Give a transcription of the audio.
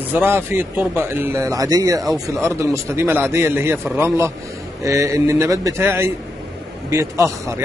الزراعة في التربة العادية أو في الأرض المستديمة العادية اللي هي في الرملة، إن النبات بتاعي بيتأخر.